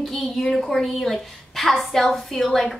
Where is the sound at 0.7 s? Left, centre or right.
Centre.